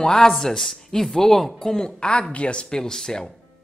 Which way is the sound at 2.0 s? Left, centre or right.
Left.